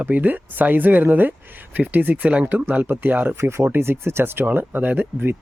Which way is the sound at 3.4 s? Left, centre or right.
Right.